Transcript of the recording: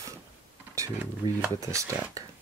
To read with this deck.